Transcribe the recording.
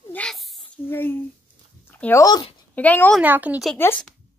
Yes. You're old. You're getting old now. Can you take this?